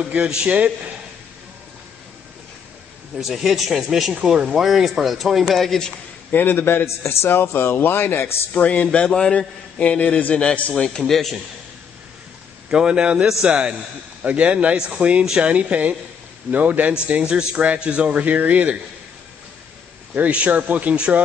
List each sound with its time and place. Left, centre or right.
0.0 s speech: centre
3.2 s a man's voice: centre
4.1 s a man's voice: centre
6.3 s speech: left
7.0 s speech: left
8.5 s a man's voice: left
9.1 s a man's voice: centre
10.8 s a man's voice: centre
12.6 s a man's voice: centre
20.2 s speech: right